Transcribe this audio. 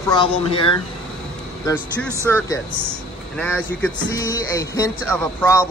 Problem here. There's two circuits, and as you could see, a hint of a problem.